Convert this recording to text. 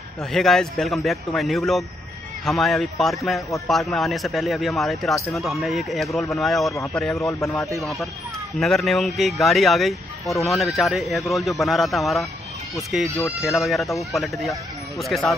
Hey guys, welcome back to my new blog. हम आए अभी पार्क में, और पार्क में आने से पहले अभी हम आ रहे थे रास्ते में, तो हमने एक एग रोल बनवाया और वहाँ पर एग रोल बनवाते ही वहाँ पर नगर निगम की गाड़ी आ गई और उन्होंने बेचारे एग रोल जो बना रहा था हमारा, उसकी जो ठेला वगैरह था वो पलट दिया। उसके साथ।